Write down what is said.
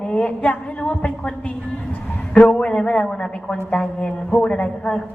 นี้ อยากให้รู้ว่าเป็นคนดี รู้ไว้เลยว่าเราน่ะเป็นคนใจเย็นพูดอะไรก็ค่อย